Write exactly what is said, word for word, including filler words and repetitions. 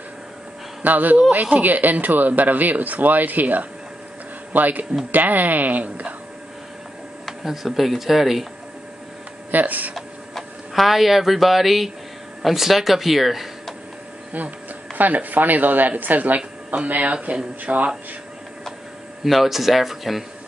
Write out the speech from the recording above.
Now there's a way to get into a better view. It's right here. Like, dang. That's a big teddy. Yes. Hi, everybody. I'm stuck up here. Hmm. I find it funny, though, that it says, like, American Church. No, it says African.